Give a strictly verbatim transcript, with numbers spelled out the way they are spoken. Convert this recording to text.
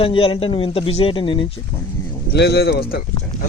చేయాలంటే నువ్వు ఇంత బిజీ అయితే నేను నుంచి లేదు లేదు, వస్తాను.